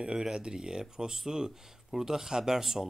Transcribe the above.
Öyrədirik. Prosto burada xəbər sonluq.